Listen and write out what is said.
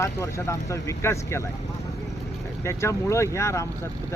5 वर्षात आमचा विकास केला आहे, त्याच्यामुळं ह्या राम सातपुते.